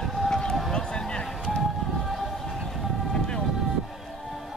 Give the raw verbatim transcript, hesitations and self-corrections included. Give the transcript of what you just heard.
Non, c'est le mien. C'est vrai en plus.